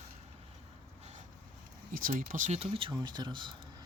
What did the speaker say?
I co? I pasuje to wyciągnąć teraz.